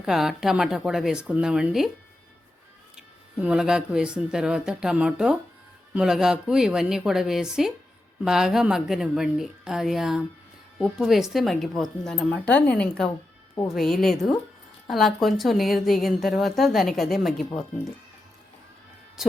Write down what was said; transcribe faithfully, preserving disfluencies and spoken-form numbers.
టమాటా కూడా వేసుకుందామండి. మునగాకు వేసిన తర్వాత టమాటో, మునగాకు ఇవన్నీ కూడా వేసి బాగా మగ్గనివ్వండి. అది ఉప్పు వేస్తే మగ్గిపోతుంది అన్నమాట. నేను ఇంకా ఉప్పు వేయలేదు. అలా కొంచెం నీరు దిగిన తర్వాత దానికి అదే మగ్గిపోతుంది.